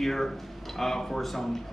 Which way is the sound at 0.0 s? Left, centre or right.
Centre.